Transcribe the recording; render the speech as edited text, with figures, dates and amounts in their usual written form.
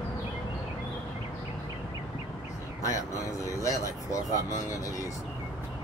I got millions of these. I got like 4 or 5 million of these.